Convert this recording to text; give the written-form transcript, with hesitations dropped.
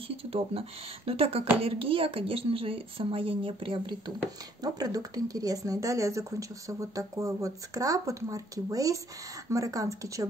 Носить удобно. Но так как аллергия, конечно же, сама я не приобрету. Но продукт интересный. Далее закончился вот такой вот скраб от марки Waze. Марокканский.